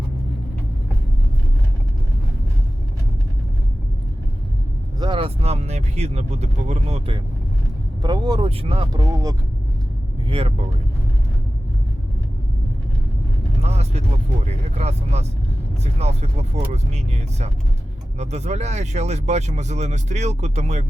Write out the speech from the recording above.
Зараз нам необхідно буде повернути праворуч на провулок Гербовий. На світлофорі. Якраз у нас сигнал світлофору змінюється на дозволяючий, але ж бачимо зелену стрілку, тому як